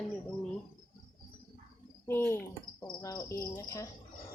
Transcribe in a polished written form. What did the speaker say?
อยู่ตรงนี้ นี่ของเราเองนะคะ